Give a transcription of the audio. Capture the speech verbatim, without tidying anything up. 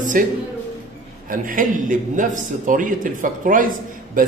ستة. هنحل بنفس طريقة ال factorize بس.